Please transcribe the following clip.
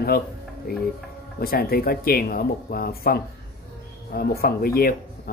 Hơn. Thì Bonsai Thi có chèn ở một phần video.